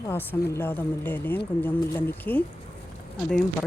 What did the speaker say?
வாசம் இல்லாத முல்லையிலையும் கொஞ்சம் முல்லை நிற்கி அதையும்.